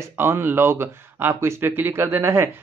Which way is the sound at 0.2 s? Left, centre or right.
Right.